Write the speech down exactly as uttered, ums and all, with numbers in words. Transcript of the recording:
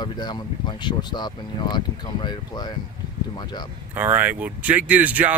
Every day I'm gonna be playing shortstop, and you know I can come ready to play and do my job. All right. Well, Jake did his job.